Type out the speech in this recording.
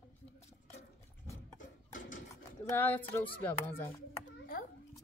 زهرا، یه تروس بیا برام زهرا.